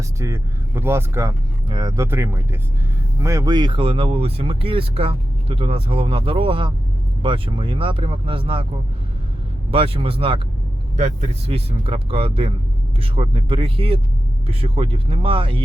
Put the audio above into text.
Будь ласка, дотримуйтесь. Ми виїхали на вулицю Микільська. Тут у нас головна дорога. Бачимо її напрямок на знаку. Бачимо знак 538.1, пішохідний перехід. Пішоходів нема.